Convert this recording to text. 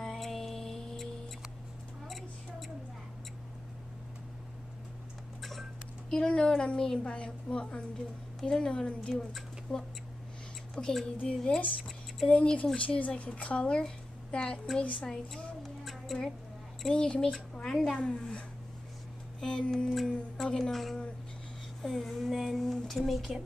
I already showed them that. You don't know what I mean by what I'm doing. You don't know what I'm doing. Look. Okay, you do this, and then you can choose like a color that makes like weird. And then you can make it random. And okay, no, I don't want it. And then to make it